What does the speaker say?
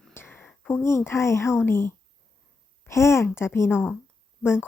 ผู้หญิงไทยเฮานี่แพงจ้ะพี่น้อง เบิ่ง